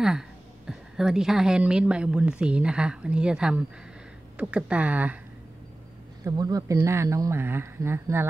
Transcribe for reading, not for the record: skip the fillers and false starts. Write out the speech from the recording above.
สวัสดีค่ะ Handmade by บุญศรีนะคะ วันนี้จะทำ ตุ๊กตา สมมุติว่าเป็นหน้าน้องหมานะน่า